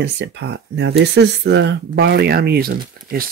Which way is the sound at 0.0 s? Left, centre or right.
Right.